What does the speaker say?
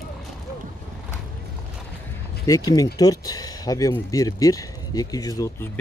2004, объем 1.1, 235.